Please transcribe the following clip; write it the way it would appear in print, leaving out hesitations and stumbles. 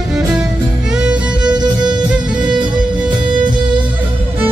(no speech)